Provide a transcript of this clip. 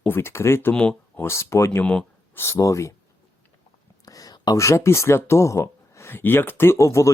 У відкритому Господньому Слові. А вже після того, як ти оволодієш